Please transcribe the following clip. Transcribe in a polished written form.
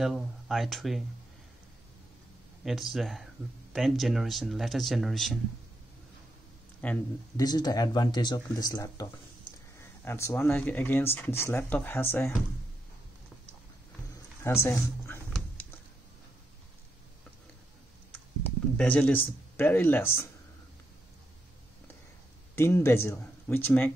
I3. It's the 10th generation, latest generation, and this is the advantage of this laptop. And so one again, this laptop has a bezel is very less, thin bezel, which make